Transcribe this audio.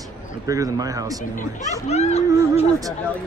They're bigger than my house anyway.